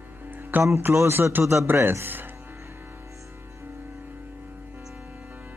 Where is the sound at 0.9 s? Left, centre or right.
Right.